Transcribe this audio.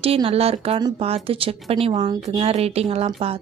நல்லா இருக்கான்னு பார்த்து செக் பண்ணி வாங்குங்க, ரேட்டிங் எல்லாம் பார்த்து.